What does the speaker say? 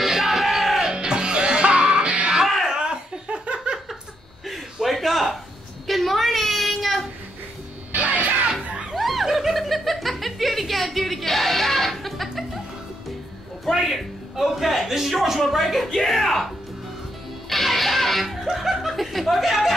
Stop it! Wake up! Good morning! Wake up! Do it again, do it again. Well, break it! Okay, this is yours. You want to break it? Yeah! Wake up! Okay.